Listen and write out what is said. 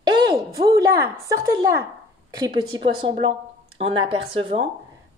Hé, vous là, sortez de là, crie Petit Poisson Blanc en apercevant.